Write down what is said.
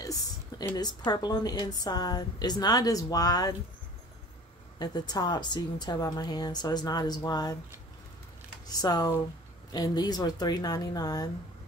And it's purple on the inside. It's not as wide at the top, so you can tell by my hand. So it's not as wide. So, and these were $3.99.